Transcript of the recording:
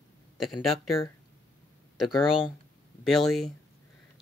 The conductor, the girl, Billy.